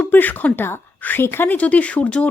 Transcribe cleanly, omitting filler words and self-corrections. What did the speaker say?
24 ঘন্টা, সেখানে যদি সূর্য।